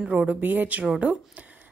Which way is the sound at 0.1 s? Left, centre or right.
Right.